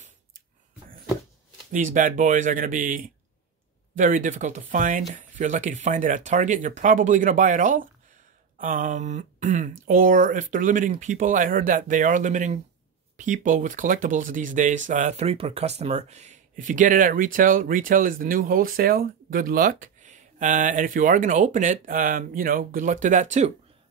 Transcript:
These bad boys are going to be very difficult to find. If you're lucky to find it at Target, you're probably going to buy it all. Or if they're limiting people, I heard that they are limiting people with collectibles these days, 3 per customer. If you get it at retail, retail is the new wholesale. Good luck. And if you are going to open it, you know, good luck to that too.